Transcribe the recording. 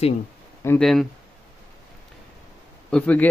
And then if we